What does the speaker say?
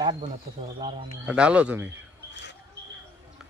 আটবো না তো সব আর ডালো তুমি।